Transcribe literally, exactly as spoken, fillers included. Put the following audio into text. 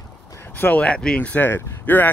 So that being said, you're